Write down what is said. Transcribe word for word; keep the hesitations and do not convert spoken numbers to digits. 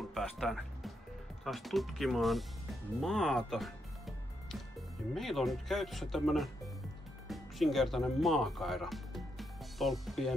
Päästään taas tutkimaan maata. Ja meillä on nyt käytössä tämmönen yksinkertainen maakaira tolppien.